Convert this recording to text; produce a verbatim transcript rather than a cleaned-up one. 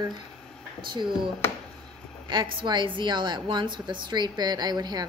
To X, Y, Z all at once with a straight bit, I would have